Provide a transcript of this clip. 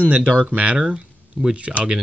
That dark matter, which I'll get